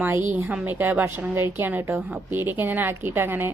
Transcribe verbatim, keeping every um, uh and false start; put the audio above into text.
അമ്മായി അമ്മയൊക്കെ ഭക്ഷണം കഴിക്കുകയാണ് കേട്ടോ. ഉപ്പേരിയൊക്കെ ഞാൻ ആക്കിയിട്ട് അങ്ങനെ.